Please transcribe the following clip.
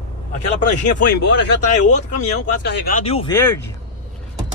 Aquela pranchinha foi embora, já tá outro caminhão quase carregado e o verde.